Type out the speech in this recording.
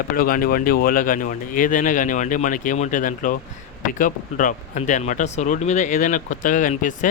ర్యాపిడో కానివ్వండి, ఓలా కానివ్వండి, ఏదైనా కానివ్వండి, మనకి ఏముంటే దాంట్లో పికప్ డ్రాప్ అంతే అనమాట. సో రోడ్డు మీద ఏదైనా కొత్తగా కనిపిస్తే.